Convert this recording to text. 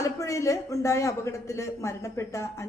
ആലപ്പുഴയിൽ ഉണ്ടായ അപകടത്തിൽ മരണപ്പെട്ട